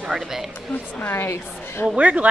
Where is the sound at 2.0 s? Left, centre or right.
Right.